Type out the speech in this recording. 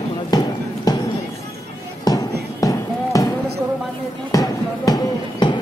मैं अनुरोध करूँ माननीय चीफ।